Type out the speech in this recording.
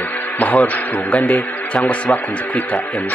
Mahoro Rungande cyangwa se bakunze kwita MC.